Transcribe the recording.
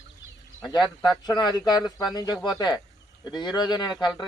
అంచేత తక్షణం అధికారులు స్పందించకపోతే ఇది ఈరోజే నేను కలెక్టర్.